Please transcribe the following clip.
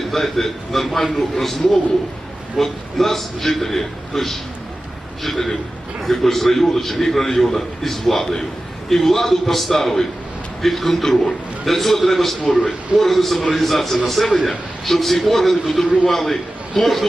Дайте нормальну розмову. От нас, жителі, тобто жителів якогось району чи мікрорайону, із владою. І владу поставить під контроль. Для цього треба створювати органи самоорганізації населення, щоб ці органи контролювали кожну.